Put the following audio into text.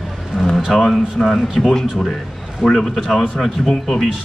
자원순환 기본 조례, 원래부터 자원순환 기본법이.